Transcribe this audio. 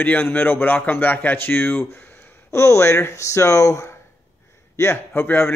Video in the middle, but I'll come back at you a little later. So yeah, hope you're having